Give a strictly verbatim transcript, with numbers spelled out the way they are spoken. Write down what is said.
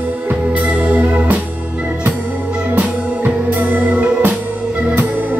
(no speech)